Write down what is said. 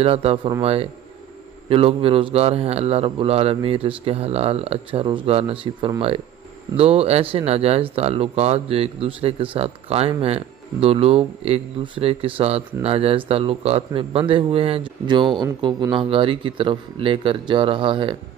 अता फ़रमाए। जो लोग बेरोज़गार हैं, अल्लाह रब्बुल आलमीन रिज़्क़ हलाल अच्छा रोज़गार नसीब फ़रमाए। दो ऐसे नाजायज़ ताल्लुकात जो एक दूसरे के साथ कायम हैं, दो लोग एक दूसरे के साथ नाजायज़ ताल्लुकात में बंधे हुए हैं जो उनको गुनाहगारी की तरफ लेकर जा रहा है।